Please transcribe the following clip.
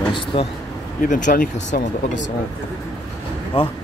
Mesto. Idem čajnika samo da odnesem ovo. A?